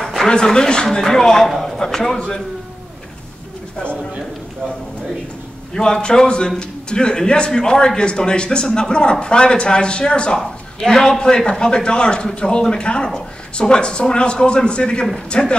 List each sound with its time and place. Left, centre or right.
0.0 s a sound: centre
0.3 s a man's voice: centre
5.8 s a man's voice: centre
10.4 s a man's voice: centre